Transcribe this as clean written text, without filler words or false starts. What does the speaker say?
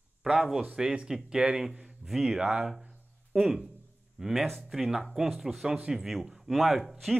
Para vocês que querem virar um mestre na construção civil, um artista.